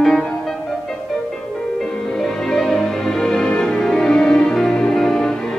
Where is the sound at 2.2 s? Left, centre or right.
Centre.